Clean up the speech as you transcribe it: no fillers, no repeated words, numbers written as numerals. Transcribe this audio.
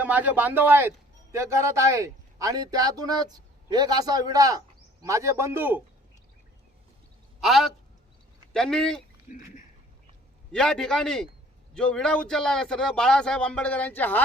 माझे बांधव आहेत ते करत आहे. आणि त्यातूनच एक असा विडा माझे बंधू आज त्यांनी या ठिकाणी जो विडा उचलला आहे, सरदार बाळासाहेब आंबेडकर यांचे हात.